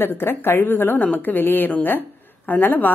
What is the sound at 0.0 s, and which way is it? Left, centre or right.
A woman's voice, left.